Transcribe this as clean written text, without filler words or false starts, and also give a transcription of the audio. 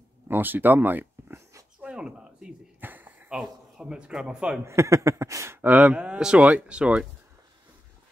Nicely done, mate. What's Ray on about? It's easy. Oh, I meant to grab my phone. It's all right, it's all right.